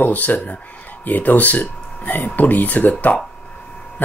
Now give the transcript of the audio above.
后圣呢，也都是不离这个道。